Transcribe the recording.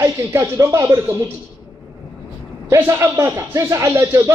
Aikin kaci don ba bari ka mutu. Sai sa an baka, sai sa Allah ya ce.